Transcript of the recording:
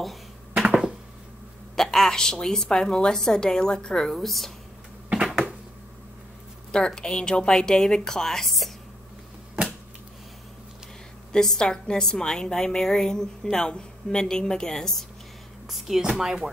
The Ashleys by Melissa De La Cruz. Dark Angel by David Class. This Darkness Mine by Mindy McGinnis. Excuse my word.